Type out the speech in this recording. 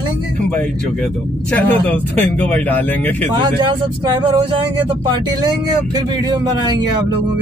बैठ चुके तो चलो दोस्तों इनको बैठा लेंगे। 5000 सब्सक्राइबर हो जाएंगे तो पार्टी लेंगे, फिर वीडियो बनाएंगे आप लोगों के।